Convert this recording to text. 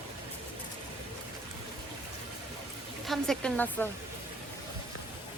탐색 끝났어.